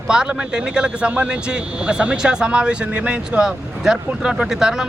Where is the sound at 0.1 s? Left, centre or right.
Centre.